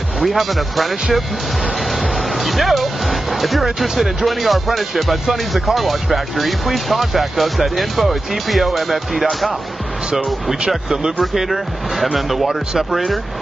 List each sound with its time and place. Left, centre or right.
0.2 s speech: centre
2.1 s speech: centre
10.9 s speech: right
11.3 s speech: centre